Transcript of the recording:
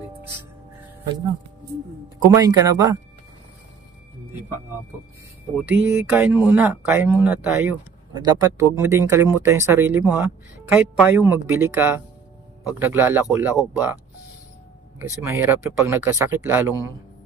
Ano? Kumain ka na ba? Hindi pa nga po. O di kain muna. Kain muna tayo. Dapat huwag mo din kalimutan yung sarili mo ha. Kahit payong magbili ka. Pag naglalako-lako ba. Kasi mahirap yung pag nagkasakit lalong.